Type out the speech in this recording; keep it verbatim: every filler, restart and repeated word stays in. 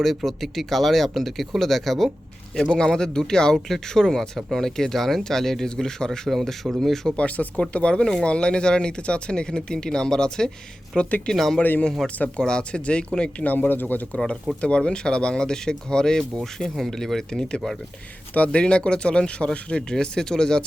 প্রত্যেকটি কালারে আপনাদেরকে খুলে দেখাবো। এবং আমাদের দুটি আউটলেট শোরুম আছে, আপনারা অনেকে জানেন। চাইলে এই ড্রেসগুলো সরাসরি আমাদের শোরুমে এসেও পারচেস করতে পারবেন এবং অনলাইনে যারা নিতে চাচ্ছেন, এখানে তিনটি নাম্বার আছে, প্রত্যেকটি নাম্বারে ইমো হোয়াটসঅ্যাপ করা আছে। যেই কোনো একটি নাম্বারে যোগাযোগ করে অর্ডার করতে পারবেন। সারা বাংলাদেশে ঘরে বসে হোম ডেলিভারিতে নিতে পারবেন। তো আর দেরি না করে চলেন, সরাসরি ড্রেসে চলে যাচ্ছি।